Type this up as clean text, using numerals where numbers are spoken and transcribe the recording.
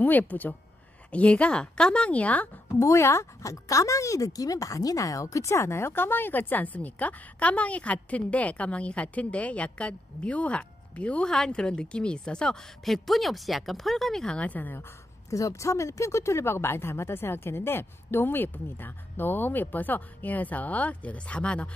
너무 예쁘죠? 얘가 까망이야? 뭐야? 까망이 느낌이 많이 나요. 그렇지 않아요? 까망이 같지 않습니까? 까망이 같은데 약간 묘한 그런 느낌이 있어서 백분이 없이 약간 펄감이 강하잖아요. 그래서 처음에는 핑크툴립하고 많이 닮았다 생각했는데 너무 예쁩니다. 너무 예뻐서 이 녀석 4만원.